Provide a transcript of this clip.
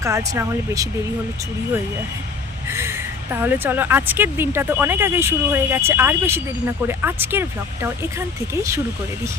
কাজ না হলে বেশি দেরি হলে চুরি হয়ে যায়। তাহলে চলো, আজকের দিনটা তো অনেক আগেই শুরু হয়ে গেছে, আর বেশি দেরি না করে আজকের ভ্লগটাও এখান থেকেই শুরু করে দিই।